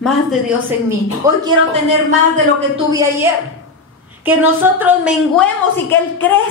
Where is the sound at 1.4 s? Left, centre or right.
Centre.